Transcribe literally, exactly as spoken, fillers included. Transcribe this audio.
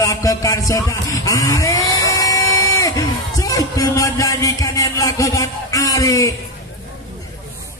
Lakukan sudah Ari, cukup menjanjikan yang dilakukan Ari.